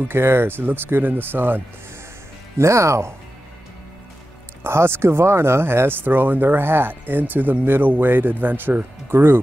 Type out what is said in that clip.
Who cares? It looks good in the sun. Now, Husqvarna has thrown their hat into the middleweight adventure group.